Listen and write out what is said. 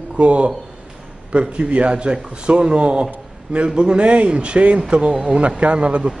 Per chi viaggia, ecco, sono nel Brunei, in centro, ho una camera.